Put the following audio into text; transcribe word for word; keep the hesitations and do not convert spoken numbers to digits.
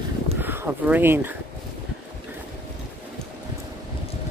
Of rain.